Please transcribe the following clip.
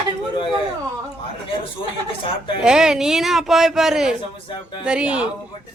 மறுநேரம் சோறு எங்க சாப்பிட்டாங்க? ஏய், நீனும் அப்பாவை பாரு. சமைச்சு சாப்பிட்டாங்க. தெரியும்.